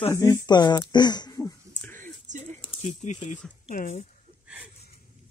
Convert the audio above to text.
Así. Pa. Ce? Ce trist aici.